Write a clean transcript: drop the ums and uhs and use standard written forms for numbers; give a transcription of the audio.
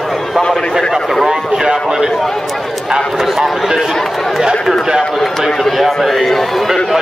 Somebody picked up the wrong javelin after the competition. Check your javelin, please, if you have a misplaced.